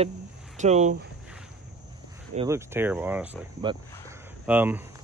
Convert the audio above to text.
It looks terrible, honestly, but.